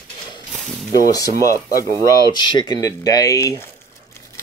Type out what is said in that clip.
Doing some fucking raw chicken today.